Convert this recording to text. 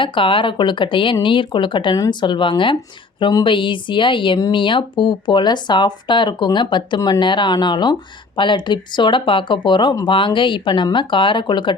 கார கொழுக்கட்டையை நீர் கொழுக்கட்டைன்னு சொல்லுவாங்க. ரொம்ப ஈஸியாக எம்மியாக பூ போல் சாஃப்டாக இருக்குங்க. 10 மணி நேரம் ஆனாலும் பல ட்ரிப்ஸோடு பார்க்க போகிறோம். வாங்க இப்போ நம்ம கார கொழுக்கட்டை.